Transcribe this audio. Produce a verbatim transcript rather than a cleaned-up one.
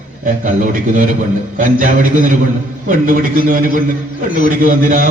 ഏ, കള്ളു കുടിക്കുന്നവന് പെണ്ണ്, കഞ്ചാവ് അടിക്കുന്നവന് പെണ്ണ്, പെണ്ണ് പിടിക്കുന്നവന് പെണ്ണ്, പെണ്ണ് പിടിക്കുന്ന എന്തിനാ?